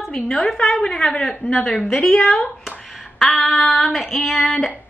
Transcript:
To be notified when I have another video. And